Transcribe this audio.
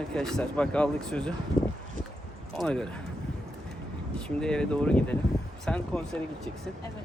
Arkadaşlar bak, aldık sözü. Ona göre. Şimdi eve doğru gidelim. Sen konsere gideceksin. Evet.